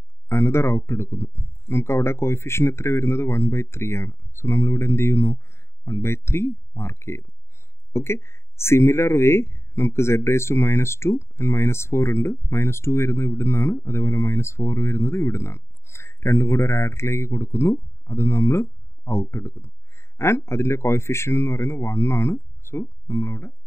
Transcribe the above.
Another out എടുക്കുന്നു. നമുക്കവിടെ കോഎഫിഷ്യൻ എത്ര വരുന്നത്? 1/3 ആണ്. സോ നമ്മളിവിടെ എന്ത് ചെയ്യുന്നു? 1/3 മാർക്ക് ചെയ്യുന്നു. ഓക്കെ, സിമിലർ വേ നമുക്ക് z raise to -2 and -4 ഉണ്ട്. -2 വരുന്നത് ഇവിടുന്നാണ്, അതേപോലെ -4 വരുന്നത് ഇവിടുന്നാണ്. രണ്ടും കൂടെ ഒരു ആഡറിലേക്ക് കൊടുക്കുന്നു, അത് നമ്മൾ ഔട്ട് എടുക്കുന്നു. ആൻഡ് അതിന്റെ കോഎഫിഷ്യൻ എന്ന് പറയുന്നത് 1 ആണ്. സോ നമ്മളവിടെ